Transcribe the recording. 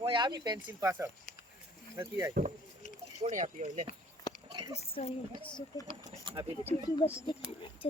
કોઈ આવી પેન્સિલ પાછળ નથી આવી? કોણે આપી? હવે લે, આપી દે.